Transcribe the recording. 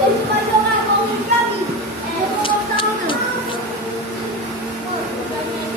Vai jogar bola pra mim. Eu vou gostar ou não.